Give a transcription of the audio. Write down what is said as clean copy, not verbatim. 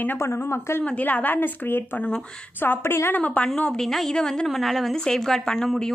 என்ன பண்ணணும், மக்கள் மத்தியில் அவேர்னஸ் க்ரியேட் பண்ணணும். ஸோ அப்படிலாம் நம்ம பண்ணோம் அப்படின்னா இதை வந்து நம்மளால் வந்து சேஃப்கார்ட் பண்ண முடியும்.